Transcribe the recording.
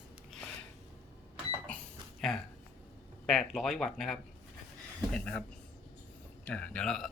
800 วัตต์นะครับ เห็นไหมครับ เดี๋ยวเรา